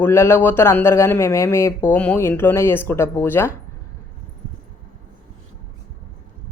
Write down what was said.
గుళ్ళల్లో పోతారు అందరు, కానీ మేమేమి పోము, ఇంట్లోనే చేసుకుంటాం పూజ.